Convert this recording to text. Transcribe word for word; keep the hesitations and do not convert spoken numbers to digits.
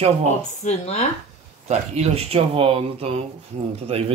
Od syna. Tak, ilościowo, no to tutaj.